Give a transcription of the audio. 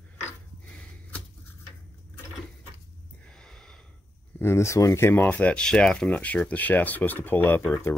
And this one came off that shaft. I'm not sure if the shaft's supposed to pull up or if the